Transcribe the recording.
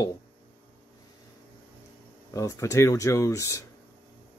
Of Potato Joe's.